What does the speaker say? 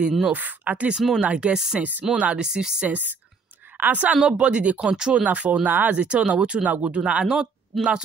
Enough. At least make una get sense, make una receive sense. As far nobody dey control una for una house, dey tell una wetin una go do. Na I no una.